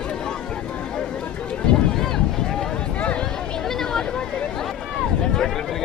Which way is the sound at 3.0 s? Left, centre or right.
Left.